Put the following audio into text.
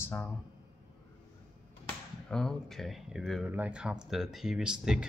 Sound. Okay, if you like up the TV stick.